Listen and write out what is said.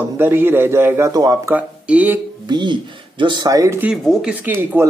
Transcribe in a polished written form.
अंदर ही रह जाएगा। तो आपका एक बी जो साइड थी वो किसके इक्वल।